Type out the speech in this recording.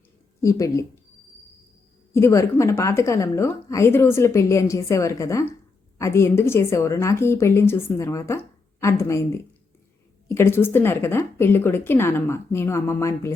ఈ పెళ్ళి. ఇది వరకు మన పాతకాలంలో 5 రోజుల పెళ్ళి అని చేసేవారు కదా, అది ఎందుకు చేసేవారు నాకు ఈ పెళ్ళిని చూసిన తర్వాత అర్థమైంది. ఇక్కడ చూస్తున్నారు కదా, పెళ్లి కొడుక్కి నానమ్మ, నేను అమ్మమ్మ అని పిలుస్తాను.